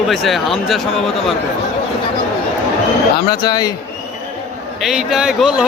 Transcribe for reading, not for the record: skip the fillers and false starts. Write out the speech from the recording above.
পাইছে হামজা, সম্ভবত মারবে। আমরা চাই এইটাই গোল।